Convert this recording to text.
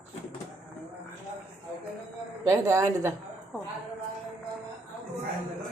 വേഗം തേങ്ങ.